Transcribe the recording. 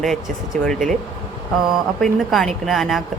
HSH വേൾഡിൽ. അപ്പോൾ ഇന്ന് കാണിക്കുന്ന.